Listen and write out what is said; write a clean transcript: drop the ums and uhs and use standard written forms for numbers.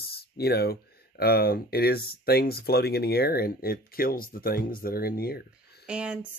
You know, it is things floating in the air, and it kills the things that are in the air. And